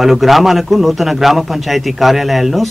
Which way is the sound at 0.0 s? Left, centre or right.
Centre.